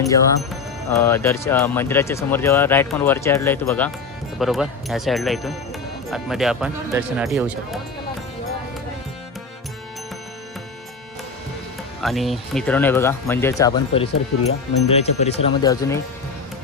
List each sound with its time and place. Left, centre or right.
0.9 s speech: centre
11.9 s speech: centre